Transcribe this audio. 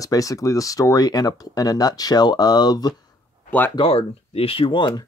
It's basically the story in a nutshell of Blackguard, issue 1.